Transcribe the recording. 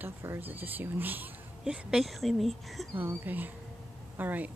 Stuff, or is it just you and me? It's basically me. Oh, okay. All right.